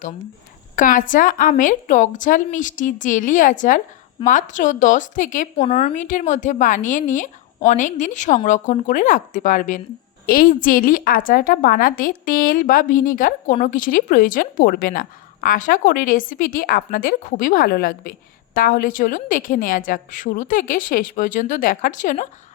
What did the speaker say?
কাঁচা আমের টক ঝাল মিষ্টি জেলি আচার মাত্র 10 থেকে 15 মিনিটের মধ্যে বানিয়ে নিয়ে অনেক দিন সংরক্ষণ করে রাখতে পারবেন। এই জেলি আচারটা বানাতে তেল বা ভিনিগার কোনো কিছুরই প্রয়োজন পড়বে না। আশা করি রেসিপিটি আপনাদের খুবই ভালো লাগবে। তাহলে চলুন দেখে নেওয়া যাক। শুরু থেকে শেষ পর্যন্ত দেখার জন্য।